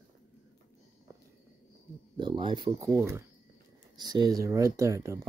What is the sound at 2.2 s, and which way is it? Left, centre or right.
Speech, centre.